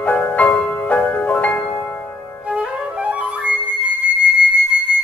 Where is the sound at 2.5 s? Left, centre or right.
Centre.